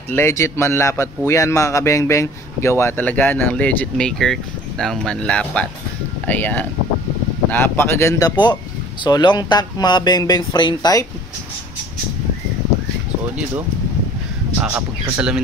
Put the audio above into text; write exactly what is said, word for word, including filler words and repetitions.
Legit manlapat po yan mga kabengbeng. Gawa talaga ng legit maker ng manlapat. Ayan. Napakaganda po. So long tank mga kabengbeng, frame type. Solid oh. Makakapagpasalamin.